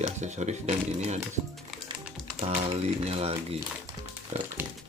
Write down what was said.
Aksesoris, dan ini ada talinya lagi. Oke.